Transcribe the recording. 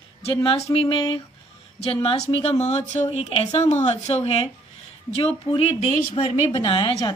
जन्माष्टमी का महोत्सव एक ऐसा महोत्सव है जो पूरे देश भर में मनाया जाता।